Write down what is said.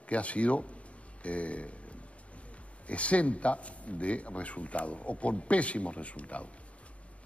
Que ha sido exenta de resultados o con pésimos resultados.